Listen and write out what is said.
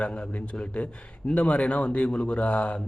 அப்படின்னு சொல்லிட்டு. இந்த மாதிரினா வந்து இவங்களுக்கு ஒரு.